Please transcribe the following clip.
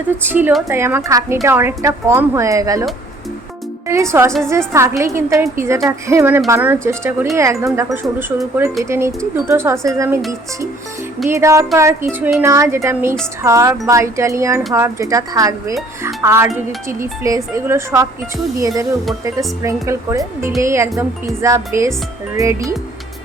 যেহেতু ছিল তাই আমার খাটনিটা অনেকটা কম হয়ে গেল। সসেজেস থাকলেই কিন্তু আমি পিৎজাটাকে মানে বানানোর চেষ্টা করি। একদম দেখো সরু সরু করে কেটে নিচ্ছি, দুটো সসেজ আমি দিচ্ছি। দিয়ে দেওয়ার পর আর কিছুই না, যেটা মিক্সড হার্ব বা ইটালিয়ান হার্ব যেটা থাকবে, আর যদি চিলি ফ্লেক্স, এগুলো সব কিছু দিয়ে দেবে উপর থেকে স্প্রিঙ্কেল করে দিলেই একদম pizza base ready.